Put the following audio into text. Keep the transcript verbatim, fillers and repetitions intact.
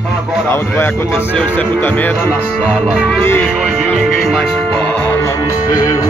Onde vai acontecer o sepultamento. Na sala, e hoje ninguém mais fala no seu.